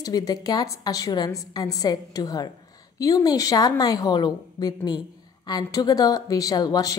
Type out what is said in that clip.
With the cat's assurance and said to her, "You may share my hollow with me, and together we shall worship.